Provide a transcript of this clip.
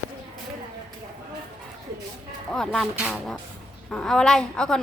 ฮอดร้านค้าแล้ว เอาอะไร เอาขนม